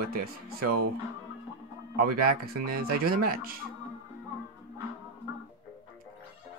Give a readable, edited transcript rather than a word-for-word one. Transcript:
With this. So I'll be back as soon as I join the match.